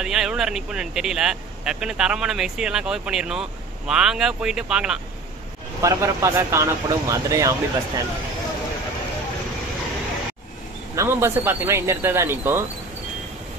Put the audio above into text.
பார்த்தீங்கன்னா எவ்வளோ நேரம் நிற்கும்னு எனக்கு தெரியல. டக்குன்னு தரமான நம்ம எக்ஸ்டீரியர்லாம் கவர் பண்ணிடணும். வாங்க போயிட்டு பார்க்கலாம். பரபரப்பாக காணப்படும் மதுரை omni bus stand. நம்ம பஸ்ஸு பார்த்தீங்கன்னா இந்த இடத்துல தான் நிற்கும்.